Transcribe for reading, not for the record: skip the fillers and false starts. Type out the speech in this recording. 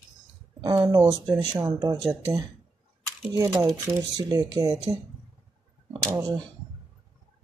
Nose पे निशान पड़ जाते हैं। ये लाइट वेट सी लेके आए थे और।